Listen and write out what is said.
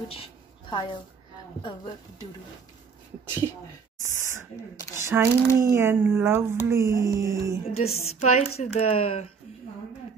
Huge pile of doo-doo. Shiny and lovely. Despite the